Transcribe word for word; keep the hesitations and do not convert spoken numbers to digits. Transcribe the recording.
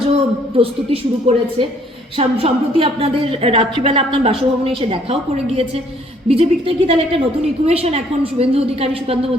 প্রস্তুতি শুরু করেছে। সাম- সম্প্রতি আপনাদের রাত্রিবেলা আপনার বাসভবনে এসে দেখাও করে গিয়েছে। বিজেপিতে কি তাহলে একটা নতুন ইকুয়েশন এখন শুভেন্দু অধিকারী, সুকান্ত?